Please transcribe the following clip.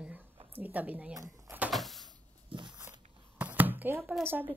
Itabi na yan. Kaya pala sabi